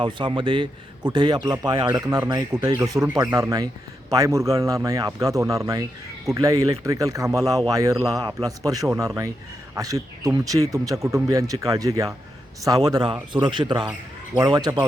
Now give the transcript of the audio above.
पावसामध्ये कुठेही आपला पाय अडकणार नाही, कुठेही घसरून पडणार नाही, पाय मुरगळणार नाही, अपघात होणार नाही, कुठल्याही इलेक्ट्रिकल खांबाला, वायरला आपला स्पर्श होणार नाही. अशी तुमची, तुमच्या कुटुंबियांची काळजी घ्या. सावध राहा, सुरक्षित राहा. वळवाच्या.